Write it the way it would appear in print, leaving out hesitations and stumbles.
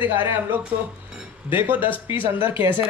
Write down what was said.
दिखा रहे हैं हम लोग। तो देखो 10 पीस अंदर कैसे।